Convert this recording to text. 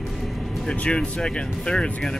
The June 2nd and 3rd is going to